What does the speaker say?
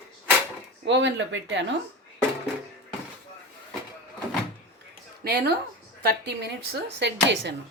ఓవెన్లో పెట్టాను. నేను 30 మినిట్స్ సెట్ చేశాను.